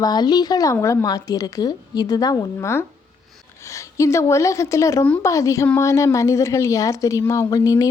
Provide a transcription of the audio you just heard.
வலிகள் அவங்கள மாற்றிருக்கு. இதுதான் உண்மை. இந்த உலகத்தில் ரொம்ப அதிகமான மனிதர்கள் யார் தெரியுமா? அவங்க நினைவு.